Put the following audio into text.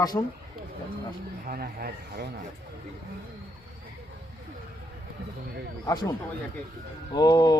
আসুন। আসুন। ও।